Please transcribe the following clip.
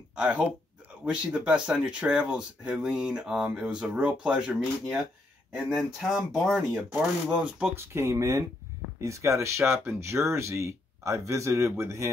I wish you the best on your travels, Helene. It was a real pleasure meeting you. And then Tom Barney of Barney Loves Books came in. He's got a shop in Jersey. I visited with him.